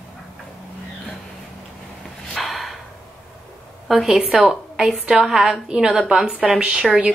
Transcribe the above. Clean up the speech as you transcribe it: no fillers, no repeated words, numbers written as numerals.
Okay, so I still have, you know, the bumps, but I'm sure you